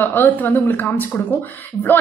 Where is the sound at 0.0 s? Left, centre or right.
Left.